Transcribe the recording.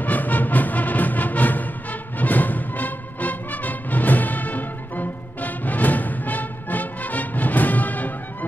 (no speech)